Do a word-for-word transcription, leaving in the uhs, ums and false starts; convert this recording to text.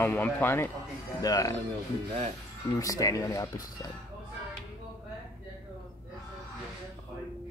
On one planet, the Let me open that. You were standing on the opposite side.